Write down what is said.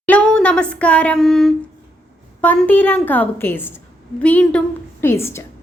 Hello നമസ്കാരം. Pantheerankavu case വീണ്ടും twist.